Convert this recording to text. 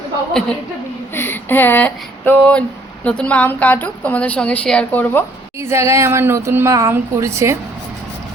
হ্যাঁ, তো নতুন মা আম কাটুক, তোমাদের সঙ্গে শেয়ার করব। এই জায়গায় আমার নতুন মা আম করছে।